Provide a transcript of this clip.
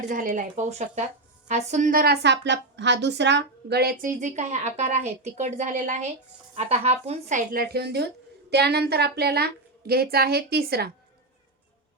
झालेला आहे, पाहू शकता. हा सुंदर असा आपला हा दुसरा गळ्याचे जे काही आकार आहे ती कट झालेला आहे. आता हा आपण साईडला ठेवून देऊ. त्यानंतर आपल्याला घ्यायचा आहे तिसरा.